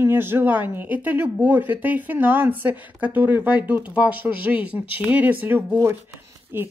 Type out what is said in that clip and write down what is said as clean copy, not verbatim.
Желаний. Это любовь, это и финансы, которые войдут в вашу жизнь через любовь. И,